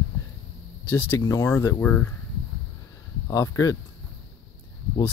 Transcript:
Just ignore that we're off grid. We'll